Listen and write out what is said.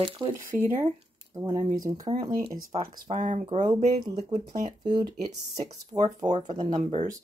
Liquid feeder. The one I'm using currently is FoxFarm Grow Big Liquid Plant Food. It's 644 for the numbers.